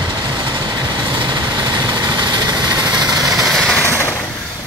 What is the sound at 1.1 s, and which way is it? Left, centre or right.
Vehicle, right.